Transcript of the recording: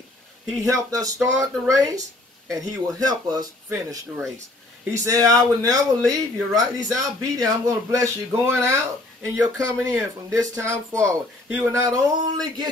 He helped us start the race, and he will help us finish the race. He said, I will never leave you, right? He said, I'll be there. I'm going to bless you going out and you're coming in from this time forward. He will not only get